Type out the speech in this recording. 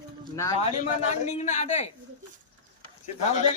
दाड़ी मा नांग निंगना अडे।